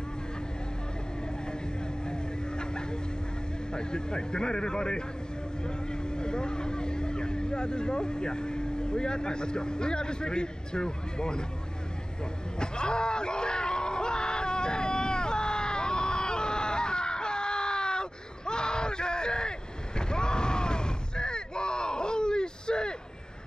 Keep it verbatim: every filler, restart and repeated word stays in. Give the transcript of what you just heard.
All right, good, all right, good night, everybody. Hey, bro. Yeah. You got this, bro. Yeah. We got this. All right, let's go. We got this, Ricky. Three, two, one. Go. Oh, shit! Oh, shit! Oh, oh, shit! Oh, shit! Whoa! Holy shit!